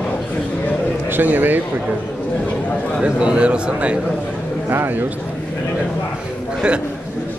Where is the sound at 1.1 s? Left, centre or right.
Right.